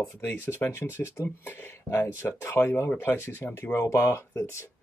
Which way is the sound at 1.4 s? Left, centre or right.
Left.